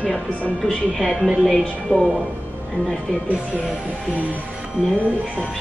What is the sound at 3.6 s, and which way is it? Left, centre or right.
Speech, right.